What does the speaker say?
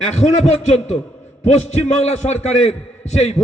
এখনো পর্যন্ত পশ্চিমবাংলা সরকারের সেই।